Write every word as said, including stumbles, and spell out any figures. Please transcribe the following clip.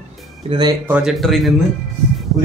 പിന്നെ പ്രൊജക്ടറിൽ നിന്ന്.